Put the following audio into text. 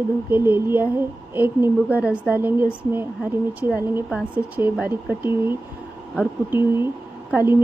धो के ले लिया है। एक नींबू का रस डालेंगे उसमें, हरी मिर्ची डालेंगे 5 से 6 बारीक कटी हुई और कुटी हुई, काली।